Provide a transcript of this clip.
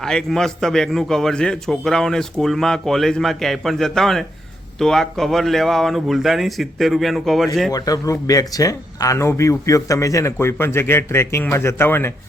આ એક મસ્ત બેગનું કવર છે. છોકરાઓને સ્કૂલમાં, કોલેજમાં ક્યાંય પણ જતા હોય ને તો આ કવર લેવા આવવાનું ભૂલતા નહીં. 70 રૂપિયાનું કવર છે. વોટરપ્રૂફ બેગ છે. આનો બી ઉપયોગ તમે છે ને કોઈ પણ જગ્યાએ ટ્રેકિંગમાં જતા હોય ને.